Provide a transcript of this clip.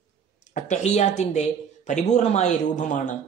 അത്തഹിയ്യാത്തിന്റെ പരിപൂർണമായ രൂപമാണ്.